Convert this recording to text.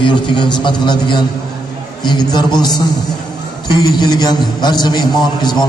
Yurtiga xizmat qiladigan yigitlar bo'lsin. To'yga kelgan barcha mehmon mezbon.